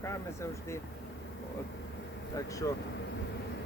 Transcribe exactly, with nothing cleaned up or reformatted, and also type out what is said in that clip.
Руками завжди. От. Так що.